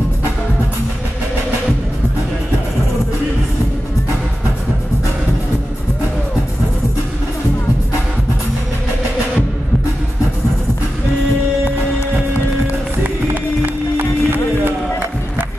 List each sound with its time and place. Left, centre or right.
13.9 s music: right